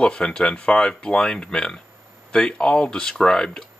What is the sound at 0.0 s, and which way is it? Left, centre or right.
Speech, centre.